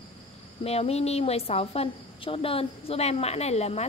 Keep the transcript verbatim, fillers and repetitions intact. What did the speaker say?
Mèo mini mười sáu phân, chốt đơn giúp em mã này là mã.